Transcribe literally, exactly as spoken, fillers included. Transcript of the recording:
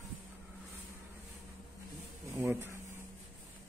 Вот.